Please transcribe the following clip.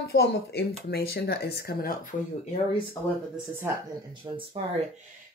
Form of information that is coming out for you, Aries. However this is happening and transpiring.